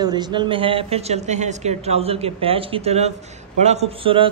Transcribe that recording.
Original में है। फिर चलते हैं इसके ट्राउज़र के पैच की तरफ, बड़ा खूबसूरत।